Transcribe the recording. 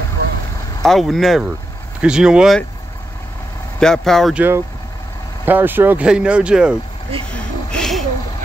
I would never, because you know what? That power joke, power stroke ain't no joke.